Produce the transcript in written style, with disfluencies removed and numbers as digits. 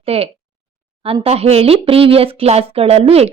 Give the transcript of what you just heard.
ಅಂತ ಹೇಳಿ ಪ್ರೀವಿಯಸ್ ಕ್ಲಾಸ್ಗಳಲ್ಲೂ.